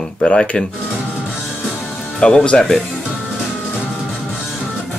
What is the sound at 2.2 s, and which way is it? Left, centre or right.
Speech, left.